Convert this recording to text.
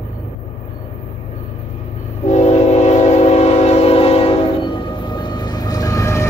(no speech)